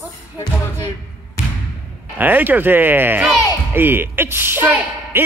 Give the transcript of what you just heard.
はい、気をつけ。1、2。